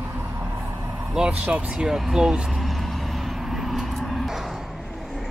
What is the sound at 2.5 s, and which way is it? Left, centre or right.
Vehicle, centre.